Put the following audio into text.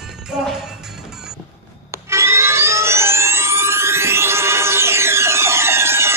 (no speech)